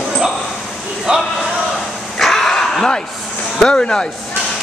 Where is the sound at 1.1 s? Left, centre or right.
Right.